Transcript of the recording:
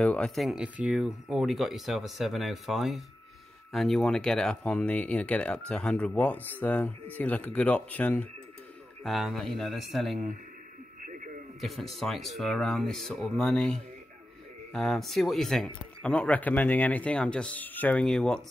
So I think if you already got yourself a 705 and you want to get it up on the, you know, get it up to 100 watts, it seems like a good option. And you know, they're selling different sites for around this sort of money. See what you think. I'm not recommending anything. I'm just showing you what